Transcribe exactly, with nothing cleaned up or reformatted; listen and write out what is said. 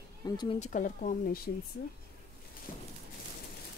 మంచి మంచి colour combinations.